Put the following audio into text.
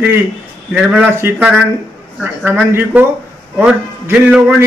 श्री निर्मला सीतारमन जी को और जिन लोगों ने।